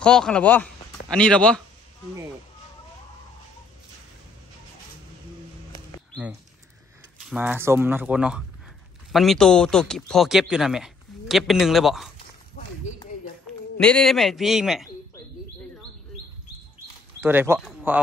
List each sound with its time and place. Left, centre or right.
0.0 s speech: centre
7.2 s speech: centre
13.7 s speech: centre
17.2 s speech: centre